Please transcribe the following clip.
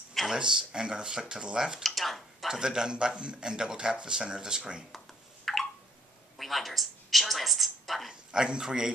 Lists. I'm going to flick to the left Done. To the done button and double tap the center of the screen. Reminders. Shows lists. Button. I can create